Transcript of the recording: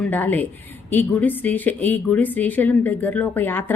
ఉండాలి. ఈ గుడి శ్రీశైలం దగ్గరలో ఒక యాత్ర.